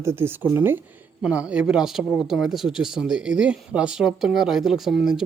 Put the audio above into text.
తీసుకోండి మన ఏపీ రాష్ట్ర ప్రభుత్వం అయితే సూచిస్తుంది. ఇది రాష్ట్ర వ్యాప్తంగా రైతులకు సంబంధించి.